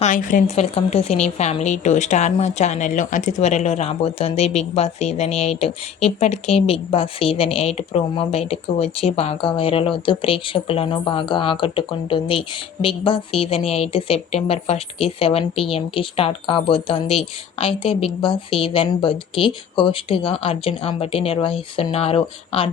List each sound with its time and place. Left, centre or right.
0.0 s a woman's voice: left